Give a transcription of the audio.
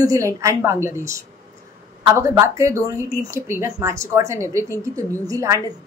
New Zealand and Bangladesh. अब अगर बात करें दोनों ही टीम्स के previous match records and everything की, तो New Zealand is